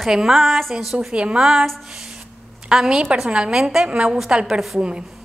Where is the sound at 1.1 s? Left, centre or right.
Centre.